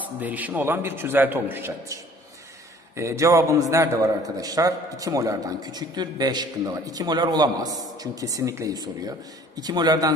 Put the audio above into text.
Derişimi olan bir çözelti oluşacaktır. Cevabımız nerede var arkadaşlar? 2 molardan küçüktür. B şıkkında var. 2 molar olamaz. Çünkü kesinlikle iyi soruyor. 2 molardan